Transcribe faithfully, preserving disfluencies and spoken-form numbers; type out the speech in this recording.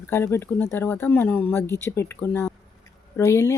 కలపెట్టుకున్న తర్వాత మనం మగ్గించి పెట్టుకున్న రొయ్యల్ని.